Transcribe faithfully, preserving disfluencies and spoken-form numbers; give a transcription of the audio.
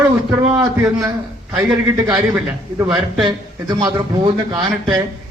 ഉത്തരവാദിത്തത്തിൽ നിന്ന് കൈ കഴുകിയിട്ട് കാര്യമില്ല. ഇത് വരട്ടെ, എന്തുമാത്രം പോകുന്ന കാണട്ടെ.